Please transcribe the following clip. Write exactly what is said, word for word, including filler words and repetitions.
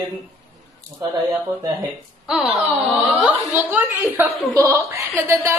Makaraya ko tayo. Oh, bukod iyak, bok. Nadada.